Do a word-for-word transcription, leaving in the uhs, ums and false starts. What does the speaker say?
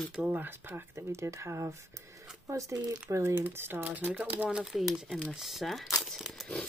The last pack that we did have was the Brilliant Stars. Now we got one of these in the set.